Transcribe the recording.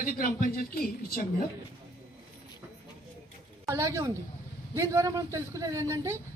గ్రామ పంచాయతీకి ఇచ్చాం మేడం. అలాగే ఉంది. దీని ద్వారా మనం తెలుసుకునేది ఏంటంటే